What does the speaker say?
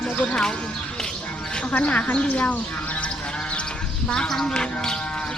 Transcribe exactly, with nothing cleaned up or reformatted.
โมกุเท้า เอาขันหมากขันเดียว บ้าขันเดียว